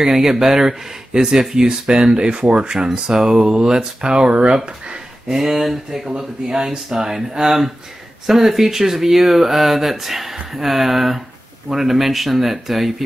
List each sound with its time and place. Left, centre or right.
0.0 s speech: centre; by 5.4 s right
5.4 s speech: centre
6.0 s speech: right; by 12.9 s centre